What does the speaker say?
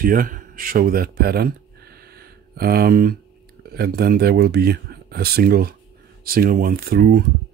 Here show that pattern, and then there will be a single one through.